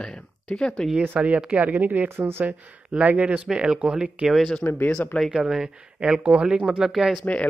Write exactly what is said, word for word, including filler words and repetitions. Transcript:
है, ठीक है। तो ये सारी आपकी ऑर्गेनिक रिएक्शंस हैं। लाइक that इसमें अल्कोहलिक के ओ एच, इसमें बेस अप्लाई कर रहे हैं। अल्कोहलिक मतलब क्या है, इसमें।